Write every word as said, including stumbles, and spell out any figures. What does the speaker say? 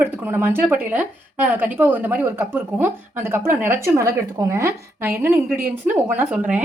எடுத்துக்கணும். நம்ம அஞ்சரைப்பட்டையில் கண்டிப்பாக இந்த மாதிரி ஒரு கப் இருக்கும். அந்த கப்பில் நிறச்சி மிளகு எடுத்துக்கோங்க. நான் என்னென்ன இன்க்ரீடியன்ஸ்னு ஒவ்வொன்றா சொல்கிறேன்.